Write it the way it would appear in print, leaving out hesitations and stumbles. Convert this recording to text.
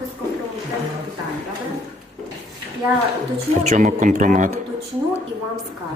Компрометивних питань, добре? Я уточню. В чому компромат? Я уточню і вам скажу.